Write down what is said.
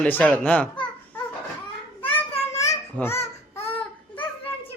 शाळेत ना. हा.